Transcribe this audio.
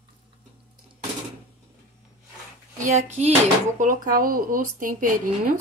E aqui eu vou colocar os temperinhos.